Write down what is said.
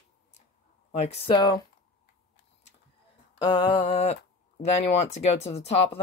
Like so. Then you want to go to the top of the